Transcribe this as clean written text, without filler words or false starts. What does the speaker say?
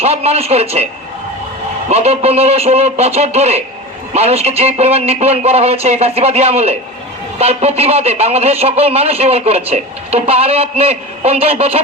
সব মানুষ করেছে। গত 15-16 বছর ধরে মানুষকে যে পরিমাণ নিপীড়ন করা হয়েছে এই ফ্যাসিবাদী আমলে, তার প্রতিবাদে বাংলাদেশের সকল মানুষ রিভল্ট করেছে। তো পাহাড়ে আপনি 50 বছর।